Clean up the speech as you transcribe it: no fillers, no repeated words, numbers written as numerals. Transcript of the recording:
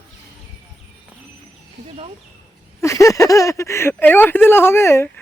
এইভাবে দিলে হবে?